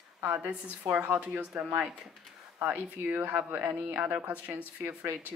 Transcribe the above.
This is for how to use the mic. If you have any other questions, feel free to